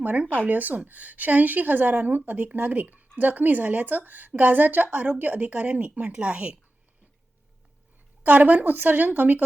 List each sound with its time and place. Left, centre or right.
0.0 s speech: right
8.2 s speech: right